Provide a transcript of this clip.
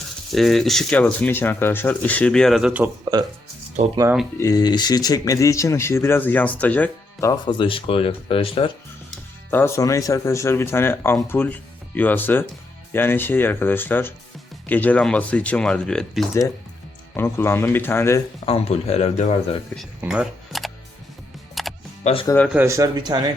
Işık yalıtımı için arkadaşlar, ışığı bir arada toplayan, ışığı çekmediği için ışığı biraz yansıtacak. Daha fazla ışık olacak arkadaşlar. Daha sonra ise arkadaşlar bir tane ampul yuvası. Yani şey arkadaşlar, gece lambası için vardı bizde. Onu kullandım. Bir tane de ampul herhalde vardı arkadaşlar bunlar. Başka da arkadaşlar bir tane